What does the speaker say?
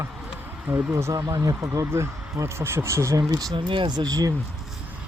No i było załamanie pogody, łatwo się przeziębić. No nie, ze zimno.